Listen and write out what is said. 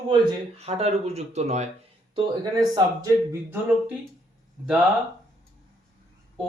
বলছে হাঁটার উপযুক্ত নয়। তো এখানে সাবজেক্ট বৃদ্ধ লোকটি, দা।